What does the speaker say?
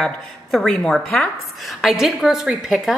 Grabbed 3 more packs. I did grocery pickup.